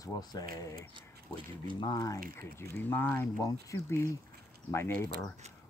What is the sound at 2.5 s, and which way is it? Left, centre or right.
Speech, left.